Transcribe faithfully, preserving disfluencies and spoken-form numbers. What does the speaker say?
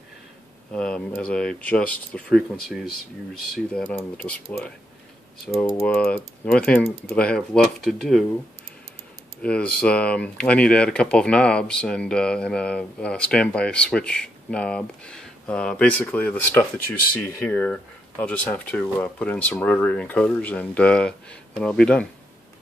Um, as I adjust the frequencies, you see that on the display. So uh, the only thing that I have left to do is um, I need to add a couple of knobs and, uh, and a, a standby switch knob. Uh, basically, the stuff that you see here, I'll just have to uh, put in some rotary encoders and, uh, and I'll be done.